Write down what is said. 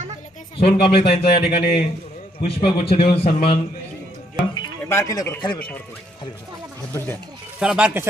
सोनकांबळे ताईंचा या ठिकाणी पुष्पगुच्छ देऊन सन्मान. बारके लेकरू, खाली बसा, खाली बसा. चला बारके.